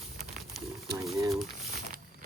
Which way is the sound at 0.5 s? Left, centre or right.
Centre.